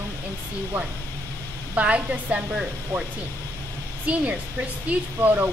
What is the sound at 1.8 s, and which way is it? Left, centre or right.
Speech, right.